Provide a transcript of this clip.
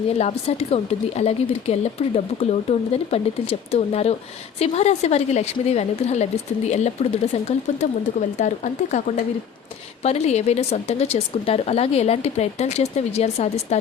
లాభసాటిగా ఉంటుంది. అలాగే వీరికి ఎల్లప్పుడూ డబ్బుకు లోటు ఉండదని పండితులు చెప్తూ ఉన్నారు. సింహరాశి వారికి లక్ష్మీదేవి అనుగ్రహం లభిస్తుంది. ఎల్లప్పుడూ దృఢ సంకల్పంతో ముందుకు వెళ్తారు. అంతేకాకుండా వీరి పనులు ఏవైనా సొంతంగా చేసుకుంటారు. అలాగే ఎలాంటి ప్రయత్నాలు చేసినా విజయాలు సాధిస్తారు.